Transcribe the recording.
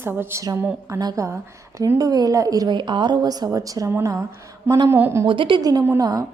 సంవత్సరము అనగా 2026వ సంవత్సరమున మనము మొదటి దినమున.